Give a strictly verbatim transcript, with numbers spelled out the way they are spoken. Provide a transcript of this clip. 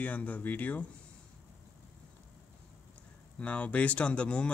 On the video. Now based on the movement.